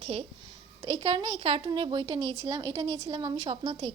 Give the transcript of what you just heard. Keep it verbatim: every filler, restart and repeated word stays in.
তো এই কারণে এই কার্টুনের বইটা নিয়েছিলাম। এটা নিয়েছিলাম আমি স্বপ্ন থেকে।